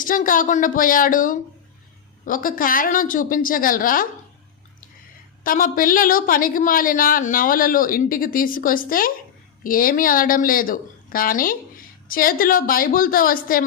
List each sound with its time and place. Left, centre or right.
0.0 s a woman's voice: left
5.4 s a woman's voice: left